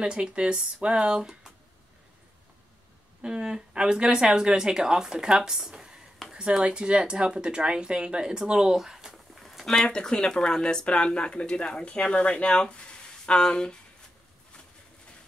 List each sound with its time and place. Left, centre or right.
0.0 s speech: centre
3.2 s speech: centre